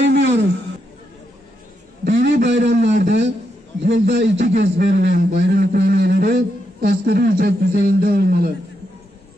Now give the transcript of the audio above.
Sevmiyoruz. Dini bayramlarda yılda iki kez verilen bayram ikramiyeleri asgari ücret düzeyinde olmalı.